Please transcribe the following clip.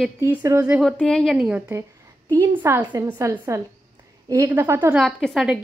ये 30 रोज़े होते हैं या नहीं होते? 3 साल से मुसलसल। एक दफ़ा तो रात के साढ़े।